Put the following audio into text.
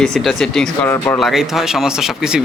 এসিটা সেটিংস করার পর লাগাইতে হয়, সমস্ত সব কিছু।